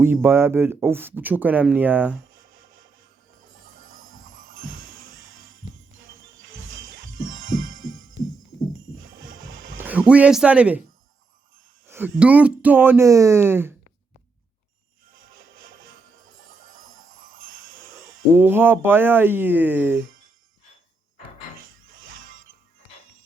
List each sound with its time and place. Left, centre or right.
0.0 s speech: centre
2.5 s music: right
9.1 s music: right
9.7 s speech: centre
11.9 s a sound: centre
12.2 s speech: centre
15.5 s music: right
17.1 s jingle bell: right
18.3 s speech: centre